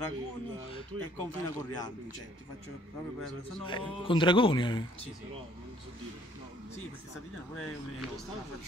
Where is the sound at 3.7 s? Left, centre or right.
Centre.